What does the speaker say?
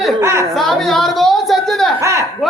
சாமி யாருக்கோ செஞ்சத.